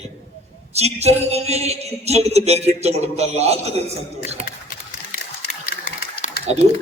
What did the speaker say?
ಚಿತ್ರರಂಗವೇ ಇಂಥ ಒಂದು ಬೆನಿಫಿಟ್ ತಗೊಳುತ್ತಲ್ಲ ಅಂತ ನನ್ನ ಸಂತೋಷ ಅದು.